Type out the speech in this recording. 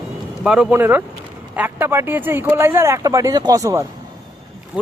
12-15-র। একটা পাঠিয়েছে ইকোলাইজার, একটা পাঠিয়েছে ক্রসওভার।